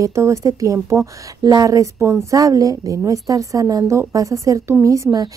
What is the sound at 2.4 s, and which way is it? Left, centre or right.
A woman's voice, right.